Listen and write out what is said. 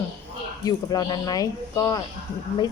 อยู่กับเรานานไหมก็ไม่